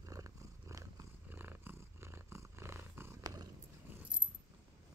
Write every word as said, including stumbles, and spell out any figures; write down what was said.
(no speech)